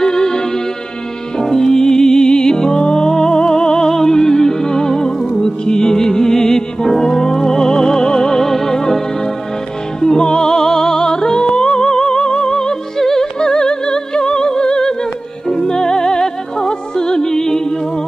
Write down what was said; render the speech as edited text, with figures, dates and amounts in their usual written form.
이 밤도 깊어 말없이 흐느껴 우는 내 가슴이여.